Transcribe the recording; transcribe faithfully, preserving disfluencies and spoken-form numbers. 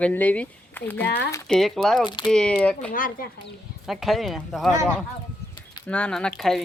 કરી લેવી. કેક લાવ્યો, કેક. માર ચા ખાઈ. ના ખાવી ને તો હા, ના ના, ના ખાવી.